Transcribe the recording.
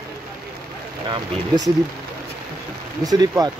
This is the part.